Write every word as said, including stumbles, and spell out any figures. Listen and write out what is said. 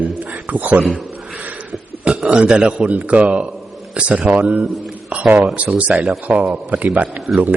ทุกคน แต่ละคนก็ สะท้อนข้อสงสัยและข้อปฏิบัติลง